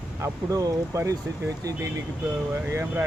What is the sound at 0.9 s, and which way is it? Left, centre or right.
Speech, right.